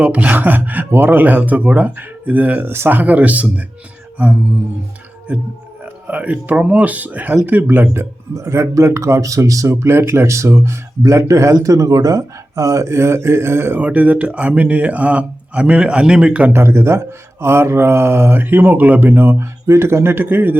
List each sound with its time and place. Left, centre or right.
0.0 s speech: centre
5.3 s speech: right
8.4 s speech: right
13.7 s speech: right
16.5 s speech: right